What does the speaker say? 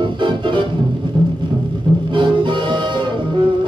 (no speech)